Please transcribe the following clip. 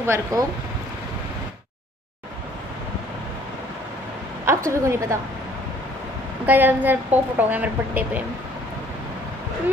को आप सभी को नहीं पता गाइस, पोपट हो गया मेरे बर्थडे पे।